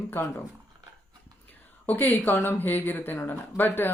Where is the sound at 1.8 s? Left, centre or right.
Left.